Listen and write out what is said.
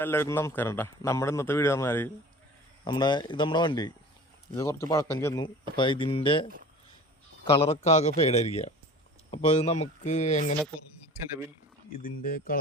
എല്ലാവർക്കും നമസ്കാരം കേട്ടോ. നമ്മുടെ ഇന്നത്തെ വീഡിയോ പറഞ്ഞാൽ ഇത് നമ്മുടെ വണ്ടി, ഇത് കുറച്ച് പഴക്കം ചെന്നു. അപ്പോൾ ഇതിന്റെ കളറൊക്കെ ആകെ ഫെയ്ഡായിരിക്കുക. അപ്പോൾ ഇത് നമുക്ക് എങ്ങനെ കുറഞ്ഞ ചിലവിൽ ഇതിന്റെ കളർ.